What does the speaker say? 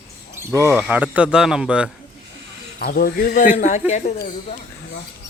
Bro, அடுத்ததான் நம்ம அது பாரு, நான் கேட்டது அதுதான்.